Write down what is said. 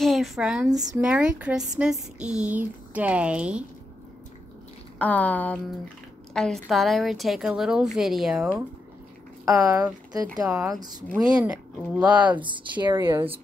Hey friends, Merry Christmas Eve day. I thought I would take a little video of the dogs. Win loves Cheerios.